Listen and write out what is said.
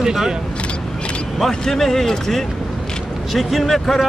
Mahkeme heyeti çekilme kararı.